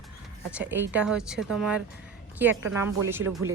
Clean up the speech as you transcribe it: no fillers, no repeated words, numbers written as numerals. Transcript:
আচ্ছা, এইটা হচ্ছে তোমার কি একটা নাম বলেছিল ভুলে।